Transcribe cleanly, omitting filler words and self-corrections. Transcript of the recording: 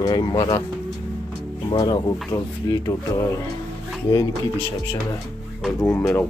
हमारा hotel fleet hotel, ये इनकी रिसेप्शन है और रूम मेरा।